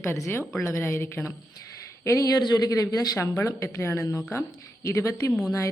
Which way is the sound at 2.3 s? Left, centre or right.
Left.